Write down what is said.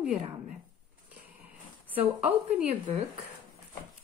Ubieramy. So open your book.